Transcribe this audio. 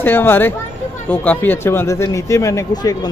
थे हमारे, तो काफ़ी अच्छे बंदे थे। नीचे मैंने कुछ एक।